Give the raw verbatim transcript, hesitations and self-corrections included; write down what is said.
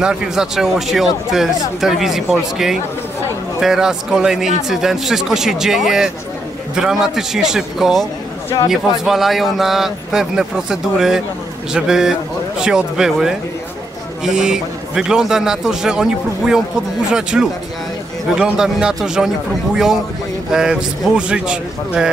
Najpierw zaczęło się od e, telewizji polskiej, teraz kolejny incydent. Wszystko się dzieje dramatycznie szybko. Nie pozwalają na pewne procedury, żeby się odbyły. I wygląda na to, że oni próbują podburzać lud. Wygląda mi na to, że oni próbują e, wzburzyć e,